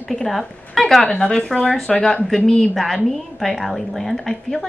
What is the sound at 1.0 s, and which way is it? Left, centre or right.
A woman's voice, centre.